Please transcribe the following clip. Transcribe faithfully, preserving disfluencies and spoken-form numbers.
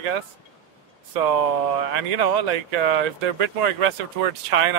Guess. So, and you know, like uh, if they're a bit more aggressive towards China.